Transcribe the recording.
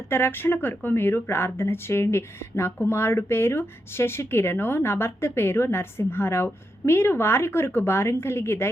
రక్షణ కొరకు మీరు ప్రార్థన చేయండి. నా కుమారుడు పేరు శశికిరణు, నా భర్త పేరు నరసింహారావు. మీరు వారి కొరకు భారం కలిగి.